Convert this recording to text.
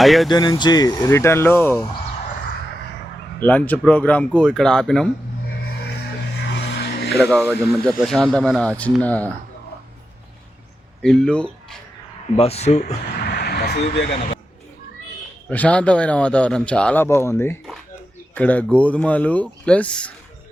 అయోధ్య నుంచి రిటర్న్లో లంచ్ ప్రోగ్రామ్కు ఇక్కడ ఆపినాం. ఇక్కడ కొంచెం మంచిగా ప్రశాంతమైన చిన్న ఇల్లు, బస్సు, ప్రశాంతమైన వాతావరణం చాలా బాగుంది. ఇక్కడ గోధుమలు ప్లస్.